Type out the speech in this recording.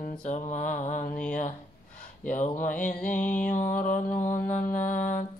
ثمانية. يومئذ يعرضون لا.